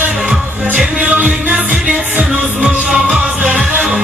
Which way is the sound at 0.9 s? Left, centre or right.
Right.